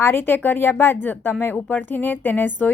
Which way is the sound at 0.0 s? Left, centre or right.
Left.